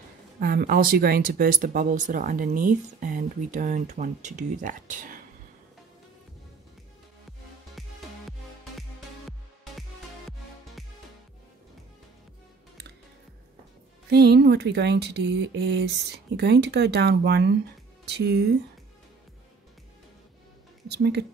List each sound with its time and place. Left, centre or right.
0.4 s speech: right
7.8 s music: centre
14.1 s speech: right
20.9 s speech: right